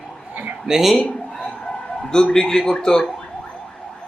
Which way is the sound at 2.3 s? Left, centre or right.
Centre.